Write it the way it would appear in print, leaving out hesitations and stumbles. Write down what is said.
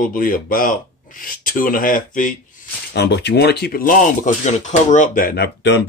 Probably about 2.5 feet. But you want to keep it long because you're going to cover up that. And I've done